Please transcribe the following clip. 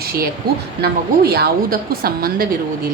ವಿಷಯಕ್ಕೂ ನಮಗೂ ಯಾವುದಕ್ಕೂ ಸಂಬಂಧವಿರುವುದಿಲ್ಲ.